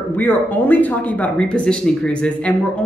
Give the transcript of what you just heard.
We are only talking about repositioning cruises, and we're